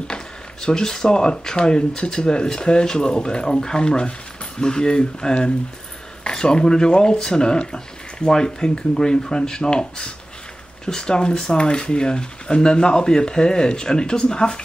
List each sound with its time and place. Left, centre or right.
0.1 s speech: left